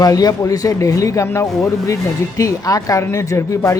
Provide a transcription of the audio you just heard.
વાલિયા પોલીસે ડેહલી ગામના ઓવરબ્રિજ નજીકથી આ કારને ઝડપી પાડી.